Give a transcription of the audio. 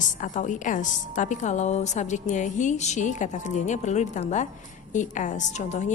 S atau ES. Tapi kalau subjeknya he, she, kata kerjanya perlu ditambah ES. Contohnya.